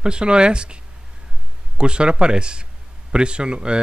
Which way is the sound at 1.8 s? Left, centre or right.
Right.